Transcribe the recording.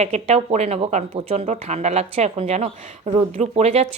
জ্যাকেটটাও পরে নেবো, কারণ প্রচণ্ড ঠান্ডা লাগছে এখন, জানো রোদ্রু পড়ে যাচ্ছে।